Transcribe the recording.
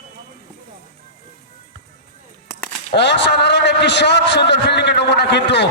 অসাধারণ একটি শট, সুন্দর ফিল্ডিং এর নমুনা কিন্তু।